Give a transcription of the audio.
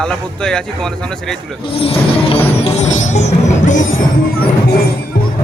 লালা প্রত্যয় আছি, তোমাদের সামনে সেটাই তুলে ধরবো।